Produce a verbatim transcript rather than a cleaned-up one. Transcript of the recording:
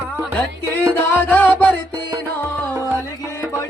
ದಕ್ಕಿದಾಗ ಬರಿತೀನೋ ಅಲ್ಲಿಗೆ.